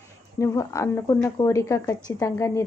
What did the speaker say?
నువ్వు అనుకున్న కోరిక ఖచ్చితంగా.